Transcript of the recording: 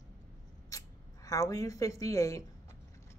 How are you 58?